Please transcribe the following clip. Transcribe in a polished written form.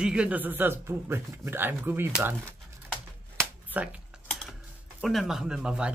Siegeln, das ist das Buch mit einem Gummiband. Zack. Und dann machen wir mal weiter.